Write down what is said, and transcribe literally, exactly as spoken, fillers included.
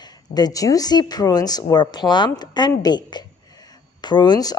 The juicy prunes were plump and big. Prunes.